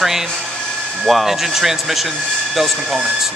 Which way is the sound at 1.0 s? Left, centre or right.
Centre.